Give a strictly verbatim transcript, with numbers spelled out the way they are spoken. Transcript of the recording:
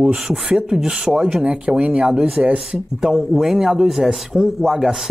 O sulfeto de sódio, né, que é o N A dois S. Então, o N A dois S com o H C